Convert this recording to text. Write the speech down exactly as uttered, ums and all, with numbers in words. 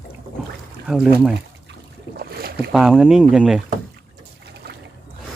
เข้าเรือใหม่ แต่ปลามันก็นิ่งจังเลย